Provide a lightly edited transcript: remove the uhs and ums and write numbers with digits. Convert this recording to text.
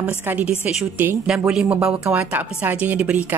Sekali di set shooting dan boleh membawakan watak apa sahaja yang diberikan.